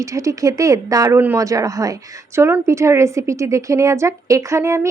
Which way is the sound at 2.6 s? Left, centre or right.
Right.